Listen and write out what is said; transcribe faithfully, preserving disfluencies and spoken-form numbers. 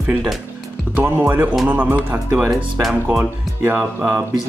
Filter. তো তোমার মোবাইলে অন্য নামেও থাকতে পারে, স্প্যাম কল ইয়া।